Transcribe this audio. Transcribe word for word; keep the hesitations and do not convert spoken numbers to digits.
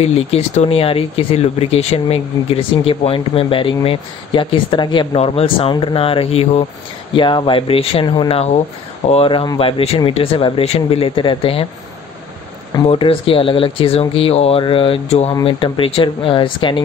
Leakage तो नहीं आ रही किसी लुब्रिकेशन में, ग्रीसिंग के पॉइंट में, बैरिंग में, या किस तरह की एबनॉर्मल साउंड ना आ रही हो या वाइब्रेशन हो ना हो। और हम वाइब्रेशन मीटर से वाइब्रेशन भी लेते रहते हैं मोटर्स की अलग अलग चीज़ों की। और जो हमें टेम्परेचर स्कैनिंग।